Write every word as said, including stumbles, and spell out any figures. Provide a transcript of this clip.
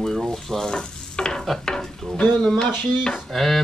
We're also doing the mushies. And.